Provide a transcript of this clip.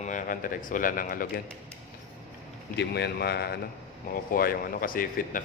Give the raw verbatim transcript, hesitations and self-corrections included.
Mga Kanterex, wala nang alog yan. Hindi mo yan ma, ano, makukuha yung ano kasi fit na.